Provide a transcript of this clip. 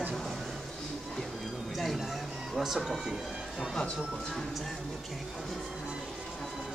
再来啊！我出国去啊，我出国去。毋知，无听伊讲。